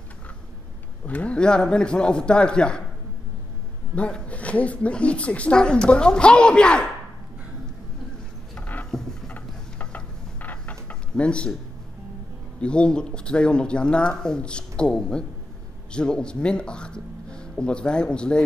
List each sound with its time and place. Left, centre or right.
1.0 s a woman's voice: centre
3.9 s a woman's voice: centre
8.5 s a sound: left
12.5 s a woman's voice: centre